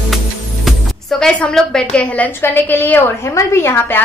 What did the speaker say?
So guys हम लोग बैठ गए हैं लंच करने के लिए और हेमल भी यहाँ पे आ।